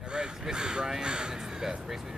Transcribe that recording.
I race with Ryan, and it's the best. Race with